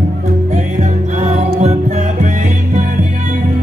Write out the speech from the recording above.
Dei nang awa pha bei mariang.